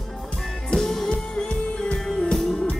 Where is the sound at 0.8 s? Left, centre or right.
Centre.